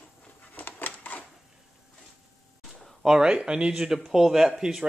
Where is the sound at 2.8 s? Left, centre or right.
Centre.